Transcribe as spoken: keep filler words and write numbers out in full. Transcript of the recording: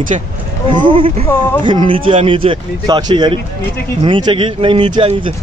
नीचे नीचे आ, नीचे। साक्षी कह रही नीचे नीचे की नहीं, नीचे आ, नीचे।